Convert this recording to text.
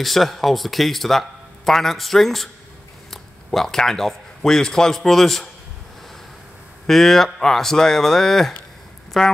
Lisa holds the keys to that finance strings. Well, kind of. We use Close Brothers. Yep, right, so they over there. Found.